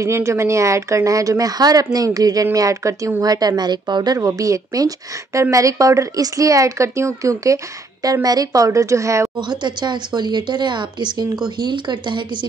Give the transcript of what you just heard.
Ingredient जो मैंने add करना है, जो मैं हर अपने इंग्रेडिएंट में ऐड करती हूँ, वो है टर्मेरिक पाउडर, वो भी एक pinch. Turmeric powder इसलिए ऐड करती हूँ क्योंकि टर्मेरिक पाउडर जो है बहुत अच्छा एक्सफोलिएटर है, आपकी स्किन को हील करता है। किसी